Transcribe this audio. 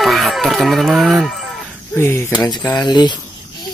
Pater teman-teman. Wih, keren sekali.